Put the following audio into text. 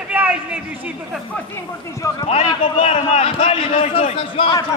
Vii aici, Liviu, și tu te scoți singur din joc. Mari, coboară, Mari, Vali, 2, 2.